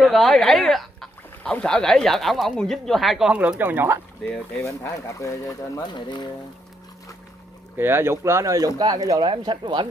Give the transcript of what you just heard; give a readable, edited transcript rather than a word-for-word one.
Được rồi, gãy. Ổng sợ gãy giật, ổng còn dính vô hai con lượt cho nhỏ. Điều trị bệnh thả cặp cho anh Mến này đi. Kìa dục lên rồi, dục cái vô đó em xách cái bển.